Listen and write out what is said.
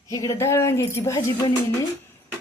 इकडे डाळ वांग्याची भाजी बनवली.